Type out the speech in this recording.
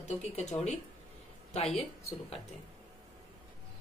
की कचौड़ी। तो आइए शुरू करते हैं।